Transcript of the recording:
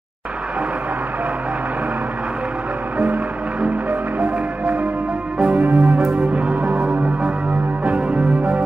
(no speech)